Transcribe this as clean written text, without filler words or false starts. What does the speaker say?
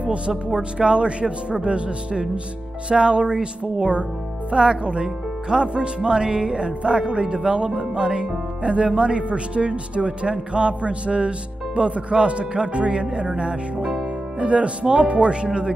Will support scholarships for business students, salaries for faculty, conference money and faculty development money, and then money for students to attend conferences both across the country and internationally. And then a small portion of the